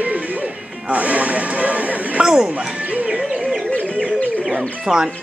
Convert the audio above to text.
Oh, now we have to... Boom! And come on.